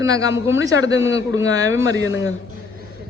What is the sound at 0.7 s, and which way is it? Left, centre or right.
Speech, left.